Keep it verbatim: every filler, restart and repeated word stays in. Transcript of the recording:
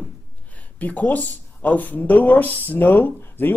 Because of lower snow, then you.